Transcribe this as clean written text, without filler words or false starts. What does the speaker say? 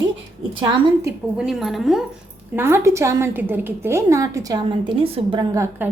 ఈ చామంతి పువ్వుని మనము నాటు చామంతి దొరికితే నాటు చామంతిని శుభ్రంగా.